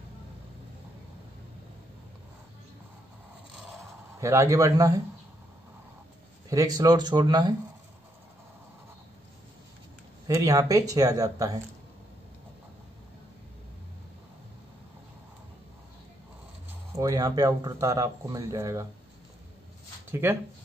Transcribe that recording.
फिर आगे बढ़ना है, फिर एक स्लॉट छोड़ना है, फिर यहाँ पे 6 आ जाता है। और यहाँ पे आउटर तार आपको मिल जाएगा, ठीक है।